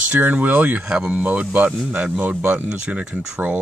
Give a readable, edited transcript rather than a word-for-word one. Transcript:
Steering wheel, you have a mode button. That mode button is going to control